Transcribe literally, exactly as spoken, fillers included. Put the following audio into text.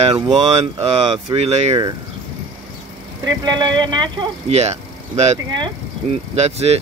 And one uh, three layer. Triple layer nacho? Yeah, that Something else? That's it.